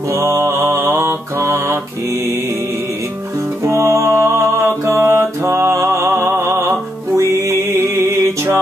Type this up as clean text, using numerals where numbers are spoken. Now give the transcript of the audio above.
Wakaki, Wakata,